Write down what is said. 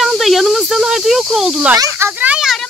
Anda yanımızdalardı, yok oldular. Ben Azra'yı.